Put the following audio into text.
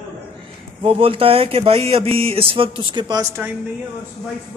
वो बोलता है कि भाई अभी इस वक्त उसके पास टाइम नहीं है और सुबह ही सुबह।